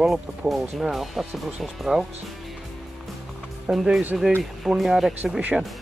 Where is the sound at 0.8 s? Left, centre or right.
Centre.